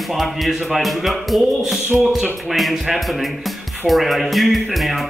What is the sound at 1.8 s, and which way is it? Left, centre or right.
Speech, right.